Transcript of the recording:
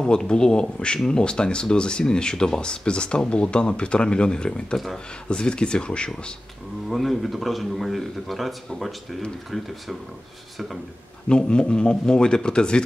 От було, ну, останнє судове засідання щодо вас. Під заставу було дано 1,5 мільйони гривень, так? Так. Звідки ці гроші у вас? Вони відображені в моїй декларації, побачите, її відкрите, все там є. Ну, мова йде про те, звідки.